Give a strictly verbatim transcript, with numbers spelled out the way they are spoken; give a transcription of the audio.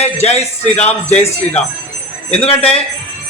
జై శ్రీరామ్, జై శ్రీరామ్. ఎందుకంటే.